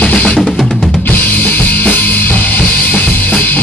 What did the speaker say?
(no speech)